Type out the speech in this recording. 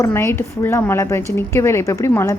ஒரு நைட்டு ஃபுல்லாக மழை பெஞ்சி நிற்கவே இல்லை. இப்போ எப்படி மழை.